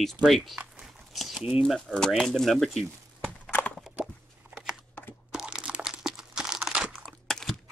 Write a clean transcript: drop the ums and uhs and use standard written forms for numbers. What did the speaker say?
Break. Team random number 2.